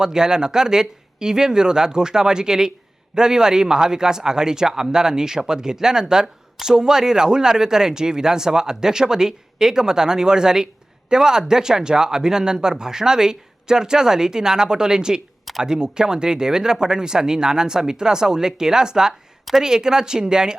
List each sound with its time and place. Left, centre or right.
0.0 s speech: centre